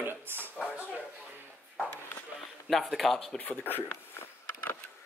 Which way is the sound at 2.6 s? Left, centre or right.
Centre.